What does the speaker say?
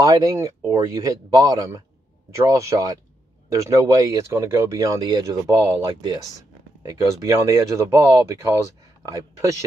Sliding or you hit bottom DrawShot, there's no way it's going to go beyond the edge of the ball like this. It goes beyond the edge of the ball because I push